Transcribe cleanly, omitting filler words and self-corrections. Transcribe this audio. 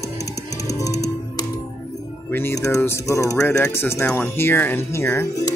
We need those little red X's now on here and here.